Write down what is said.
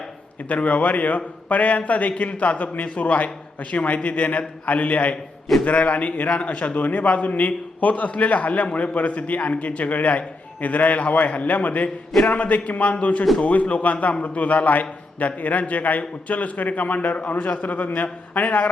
इतर व्यवहार्य पर्यायांचा देखील चाचपणी सुरू आहे, अशी माहिती देण्यात आलेली आहे. इस्रायल आणि इराण अशा दोन्ही बाजूंनी होत असलेल्या हल्ल्यामुळे परिस्थिती आणखी चिघळली आहे. इस्रायल हवाई हल्ल्यामध्ये इराणमध्ये किमान 224 लोकांचा मृत्यू झाला आहे, ज्यात इराणचे काही उच्च लष्करी कमांडर, अणुशास्त्रज्ञ आणि नागरिक.